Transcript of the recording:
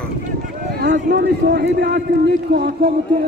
Аз номи соҳиби аспи Нико ако.